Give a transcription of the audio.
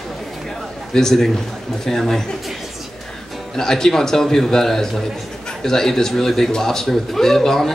Visiting my family. And I keep on telling people about it. I was like, because I ate this really big lobster with the bib on.